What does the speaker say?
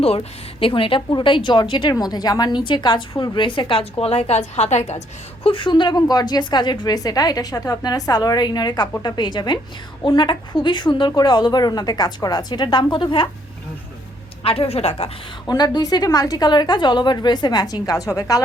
দেখুন, এটা পুরোটাই জর্জেটের মধ্যে, জামার নিচে কাজ, ফুল ড্রেসে কাজ, গলায় কাজ, হাতায় কাজ, খুব সুন্দর এবং গর্জিয়াস কাজের ড্রেস এটা। এটার সাথে আপনারা সালোয়ারের ইনারের কাপড়টা পেয়ে যাবেন। ওড়নাটা খুবই সুন্দর করে অল ওভার ওড়নাতে কাজ করা আছে। এটার দাম কত ভাইয়া? 1800 টাকা। ওনার দুই সাইডে মাল্টি কালারের কাজ, অল ওভার ড্রেসে ম্যাচিং কাজ হবে। কালার।